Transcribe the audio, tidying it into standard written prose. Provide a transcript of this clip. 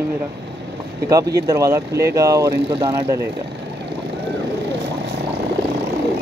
मेरा कि कब ये दरवाज़ा खुलेगा और इनको दाना डलेगा।